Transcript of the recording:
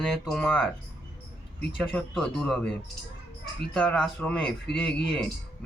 তোমার পিশাচত্ব দূর হবে। পিতার আশ্রমে ফিরে গিয়ে।